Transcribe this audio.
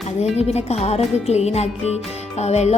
അത് കഴിഞ്ഞ് പിന്നെ കാറൊക്കെ ക്ലീനാക്കി വെള്ളം.